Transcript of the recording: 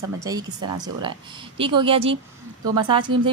समझ जाइए किस तरह से हो रहा है। ठीक हो गया जी। तो मसाज क्रीम से।